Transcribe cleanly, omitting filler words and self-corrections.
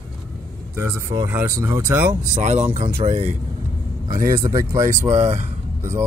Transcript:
There's the Fort Harrison Hotel, Ceylon Country. And here's the big place where there's all